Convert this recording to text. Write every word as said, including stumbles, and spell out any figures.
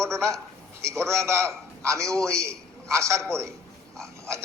ঘটনা, এই ঘটনাটা আমিও ওই আসার পরে।